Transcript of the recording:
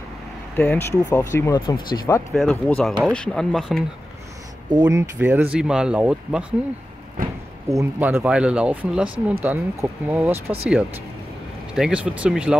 Der Endstufe auf 750 Watt, werde rosa Rauschen anmachen und werde sie mal laut machen und mal eine Weile laufen lassen und dann gucken wir mal, was passiert. Ich denke, es wird ziemlich laut.